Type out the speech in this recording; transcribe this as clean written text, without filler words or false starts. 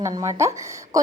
అనమాట.